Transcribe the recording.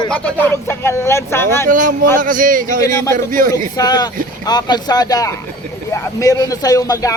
Matutulog sa lansangan. Huwag ka lang muna kasi ikaw Hindi ka na matutulog ini-interview eh. sa kalsada. Meron na sa'yo mag